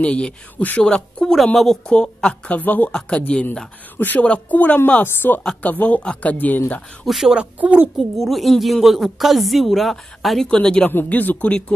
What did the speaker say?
Ushobora kubura amaboko akavaho akagenda, ushobora kubura amaso akavaho akagenda, ushobora kubura ukuguru, ingingo ukazibura, ariko ndagira nkubwize ukuri ko.